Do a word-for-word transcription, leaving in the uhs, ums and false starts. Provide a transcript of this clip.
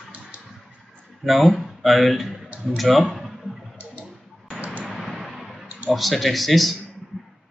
Now I will draw offset axis.